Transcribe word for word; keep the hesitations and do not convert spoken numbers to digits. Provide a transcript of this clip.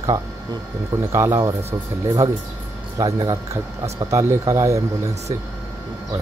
इनको निकाला और ऐसे फिर ले भागे, राजनगर अस्पताल लेकर आए एम्बुलेंस से। और।